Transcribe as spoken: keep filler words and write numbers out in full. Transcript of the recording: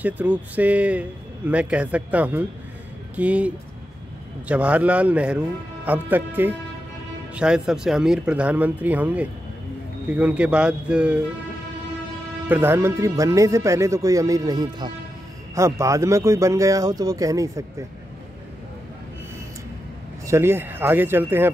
निश्चित रूप से मैं कह सकता हूँ कि जवाहरलाल नेहरू अब तक के शायद सबसे अमीर प्रधानमंत्री होंगे, क्योंकि उनके बाद प्रधानमंत्री बनने से पहले तो कोई अमीर नहीं था। हाँ, बाद में कोई बन गया हो तो वो कह नहीं सकते। चलिए आगे चलते हैं।